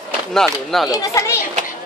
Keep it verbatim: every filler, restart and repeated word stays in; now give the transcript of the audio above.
Nalu, nalu.